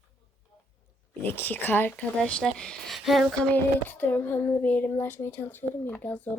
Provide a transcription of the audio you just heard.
Bir dakika arkadaşlar. Hem kamerayı tutuyorum hem de bir yerimle açmaya çalışıyorum ya, biraz zor.